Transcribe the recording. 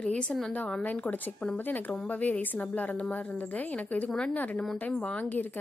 Reason வந்து online கூட check பண்ணும்போது எனக்கு ரொம்பவே ரீசனபிளாக இருந்த மாதிரி இருந்தது. எனக்கு இதுக்கு முன்னாடி நான் 2-3 டைம் வாங்கியிருக்கேன்.